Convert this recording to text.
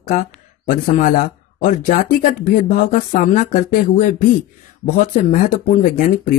का पद संभाला और जातिगत भेदभाव का सामना करते हुए भी बहुत से महत्वपूर्ण वैज्ञानिक प्रयोग।